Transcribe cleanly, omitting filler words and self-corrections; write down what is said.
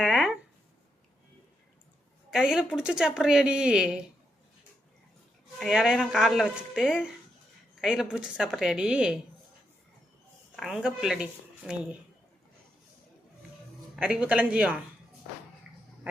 கையில் பிடிச்சி சாப்பிட்றியாடி? இலையெல்லாம் காலில் வச்சுக்கிட்டு கையில் பிடிச்சி சாப்பிட்றியாடி? தங்க பிள்ளடி நீ. அறிவு களஞ்சியம்.